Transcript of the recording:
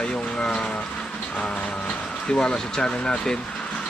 Yung tiwala sa channel natin.